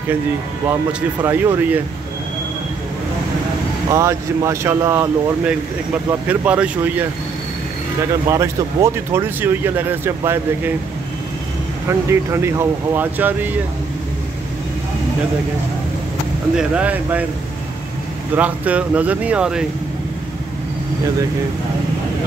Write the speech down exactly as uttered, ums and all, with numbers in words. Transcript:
जी वहाँ मछली फ्राई हो रही है। आज माशाल्लाह लाहौर में एक, एक मरतबा फिर बारिश हुई है, लेकिन बारिश तो बहुत ही थोड़ी सी हुई है, लेकिन इस टाइम बाहर देखें ठंडी ठंडी हवा चल रही है। ये देखें अंधेरा है बाहर, दरख्त नज़र नहीं आ रहे। ये देखें।